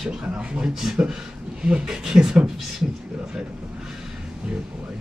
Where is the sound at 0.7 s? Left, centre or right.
Centre.